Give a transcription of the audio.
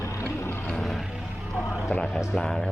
ตลาดขายปลานะครับ